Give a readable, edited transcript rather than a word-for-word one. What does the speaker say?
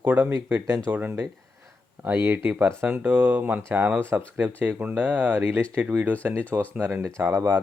కూడా మీకు పెట్టాను చూడండి. 80% మన ఛానల్ సబ్స్క్రైబ్ చేయకుండా real estate videos అన్నీ చూస్తున్నారండి. చాలా బాధ.